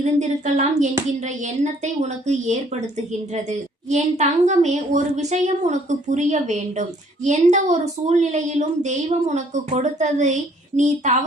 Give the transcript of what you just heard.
இருந்திருக்கலாம் என்கின்ற எண்ணத்தை உனக்கு ஏற்படுத்துகின்றது. என் தங்கமே, ஒரு விஷயம் உனக்கு புரிய வேண்டும். எந்த ஒரு சூழ்நிலையிலும் தெய்வம் உனக்கு கொடுத்ததை நீ தவறு.